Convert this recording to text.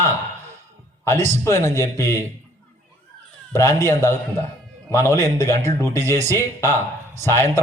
అలిసిపోయానని చెప్పి బ్రాందీ అని తాగుతుందా? మన వాళ్ళు 8 గంటలు డ్యూటీ చేసి సాయంత్రం.